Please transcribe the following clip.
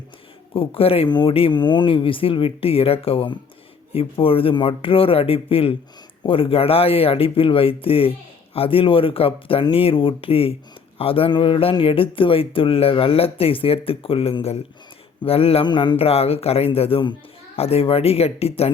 குக்கரை மூடி 3 விசில் விட்டு இறக்கவும். இப்பொழுது மற்றொரு அடுப்பில் ஒரு கடாயை அடுப்பில் வைத்து அதில் ஒரு கப் தண்ணீர் ஊற்றி அதனுடன் எடுத்து வைத்துள்ள வெல்லத்தை சேர்த்து கொள்ளுங்கள். வெல்லம் நன்றாக கரைந்ததும் அதை வடிகட்டி.